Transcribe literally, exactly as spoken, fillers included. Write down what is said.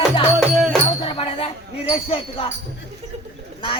நீ அவசரப்படாத, நீ ரெஸ்ட் எடுத்துக்கோ. நான்.